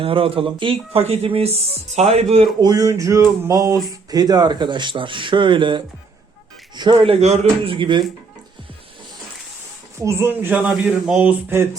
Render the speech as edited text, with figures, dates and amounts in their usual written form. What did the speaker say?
Kenara atalım. İlk paketimiz Cyber oyuncu mouse pad'i arkadaşlar. Şöyle şöyle gördüğünüz gibi uzun cana bir mousepad.